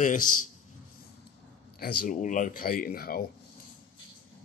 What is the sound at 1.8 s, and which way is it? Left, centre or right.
Speech, left.